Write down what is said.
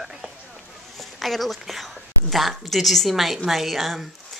I gotta look now. That, did you see my